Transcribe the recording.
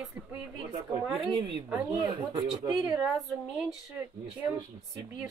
Если появились комары, Их не видно. Они вот в 4 раза меньше, чем сибирские.